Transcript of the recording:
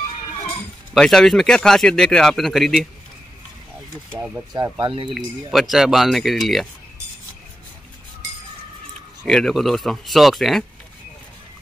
भाई साहब इसमें क्या खासियत देख रहे हैं आपने खरीदी? बच्चा पालने के लिए लिया। बच्चा पालने के लिए लिया। ये देखो दोस्तों, शौक से हैं।